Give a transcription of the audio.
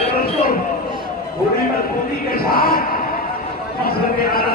दोस्तों, पूरी मजबूती के साथ। मसलक।